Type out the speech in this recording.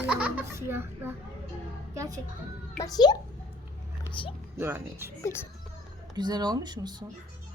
Siyahla. Gerçekten. Bakayım. Dur anneciğim. Güzel olmuş musun?